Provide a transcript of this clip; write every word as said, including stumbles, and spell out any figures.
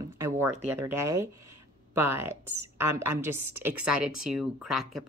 I wore it the other day, but I'm, I'm just excited to crack